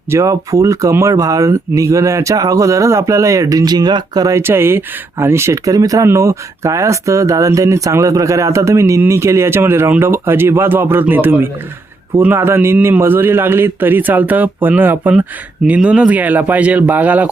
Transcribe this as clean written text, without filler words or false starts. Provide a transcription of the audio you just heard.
जेव्हा फुल कमळ बाहेर निघण्याच्या अगोदरच आपल्याला या ड्रिंचिंगा करायच्या आहे. आणि शेतकरी मित्रांनो, काय असतं, दादा त्यांनी चांगल्या प्रकारे आता तुम्ही निंदणी केली, याच्यामध्ये राऊंडअप अजिबात वापरत नाही तुम्ही. पूर्ण आता निंदणी मजुरी लागली तरी चालतं, पण आपण निंदूनच घ्यायला पाहिजे बागाला.